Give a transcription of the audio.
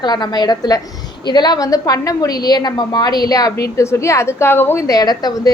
நம்ம இடத்துல இதெல்லாம் வந்து பண்ண முடியலையே நம்ம மாடியில் அப்படின்ட்டு சொல்லி அதுக்காகவும் இந்த இடத்த வந்து.